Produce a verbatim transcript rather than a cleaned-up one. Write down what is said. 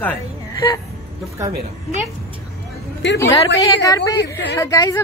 Gift कहाँ है मेरा? गिफ्ट फिर घर पे है, घर पे। गाइस।